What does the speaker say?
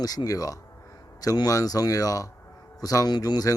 신계와 정만성애와 구상중생.